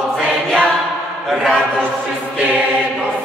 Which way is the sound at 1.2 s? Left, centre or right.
Centre.